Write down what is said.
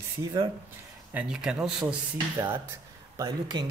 Receiver. And you can also see that by looking